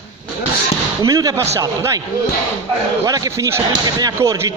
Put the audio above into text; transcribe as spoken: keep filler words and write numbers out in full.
Un minuto è passato, dai. Guarda che finisce prima che te ne accorgi.